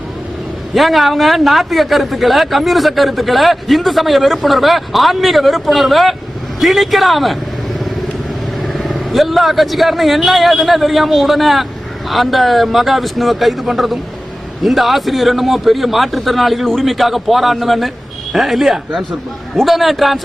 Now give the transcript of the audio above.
ஏங்க அவங்க நாத்திக கருத்துக்களை, கம்யூனிச கருத்துக்களை, இந்து சமய வெறுப்புணர்வை, ஆன்மீக வெறுப்புணர்வை கிழிக்கிறான். எல்லா கட்சிக்காரனும் என்ன ஏதுன்னு தெரியாம உடனே அந்த மகாவிஷ்ணுவை கைது பண்றதும், இந்த ஆசிரியர் என்னமோ பெரிய மாற்றுத்திறனாளிகள் உரிமைக்காக போராடணும்னு இல்லையா, உடனே.